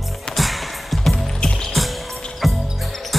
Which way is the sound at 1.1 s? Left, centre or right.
Centre.